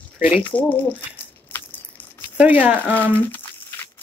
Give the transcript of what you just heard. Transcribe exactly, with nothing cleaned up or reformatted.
Pretty cool. So yeah, um,